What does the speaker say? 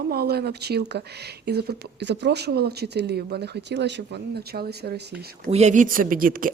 Олена Пчілка і запрошувала вчителів, бо не хотіла, щоб вони навчалися російською. Уявіть собі, дітки,